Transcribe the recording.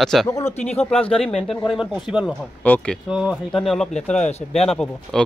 মই ক'লো 300 প্লাছ গাড়ী মেইনটেইন কৰা ইমান পচিবল নহয়। চ' সেইকাৰণে অলপ লেতেৰা হৈছে, বেয়া নাপাব।